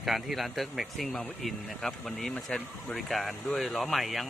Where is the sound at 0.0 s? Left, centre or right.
Centre.